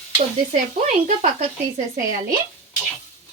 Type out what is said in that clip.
కొద్దిసేపు ఇంకా పక్కకు తీసేసేయాలి.